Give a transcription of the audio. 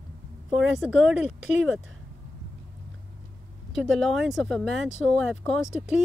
For as a girdle cleaveth to the loins of a man, so I have caused to cleave.